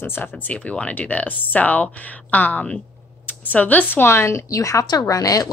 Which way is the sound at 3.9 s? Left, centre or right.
Left.